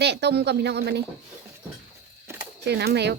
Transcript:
เตะต้มก่อนพี่น้องเอ้ยบัดนี้ ชื่อน้ำแล้ว